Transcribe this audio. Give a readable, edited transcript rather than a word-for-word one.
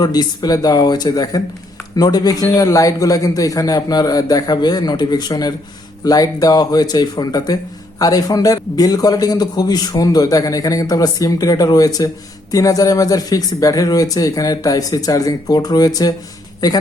Display দেওয়া হয়েছে। দেখেন, নোটিফিকেশনের লাইটগুলো কিন্তু এখানে আপনার দেখাবে, নোটিফিকেশনের লাইট দেওয়া হয়েছে এই ফোনটাতে। আর এই ফোনটার বিল্ড কোয়ালিটি কিন্তু খুবই সুন্দর। দেখেন, এখানে কিন্তু আমরা সিম ট্রেটা রয়েছে, 3000 এমএএইচ এর ফিক্স ব্যাটারি রয়েছে, এখানে type C charging port রয়েছে। এখানে।